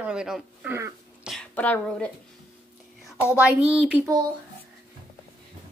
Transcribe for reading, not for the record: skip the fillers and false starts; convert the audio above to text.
I really don't. But I wrote it. All by me, people.